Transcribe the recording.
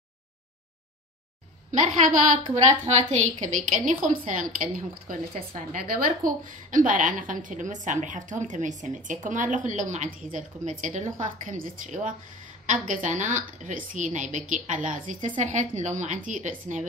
መርሓባ ክቡራት ኣሕዋተይ፣ ከመይ ቀኒኹም? ሰላም ቀኒኹም ክትኮኑ ተስፋ እንዳገበርኩ፣ እምበኣር ኣነ ከምቲ ልሙድ ሳምሪ ሓፍትኹም ተመሊሰ መፅኤኩም ኣለኹ። ሎማዓንቲ ሒዘልኩም መፅአ ዘለኹ ከምዚ ትርእይዋ ኣብ ገዛና ርእሲ ናይ በጊዕ ዓላ ዘይተሰርሐት፣ ንሎማዓንቲ ርእሲ ናይ